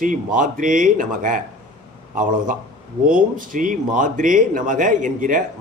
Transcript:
ஸ்ரீ மாத்ரே நமக. அவ்வளவுதான். ஓம் ஸ்ரீ மாத்ரே நமக என்கிற